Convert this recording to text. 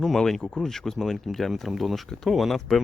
Маленьку кружечку з маленьким діаметром донышка, то вона впевнено.